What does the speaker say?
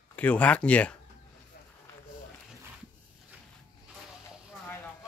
Kiêu hát nhỉ.